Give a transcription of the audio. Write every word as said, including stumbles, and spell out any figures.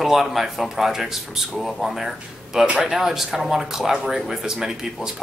Put a lot of my film projects from school up on there, but right now I just kind of want to collaborate with as many people as possible.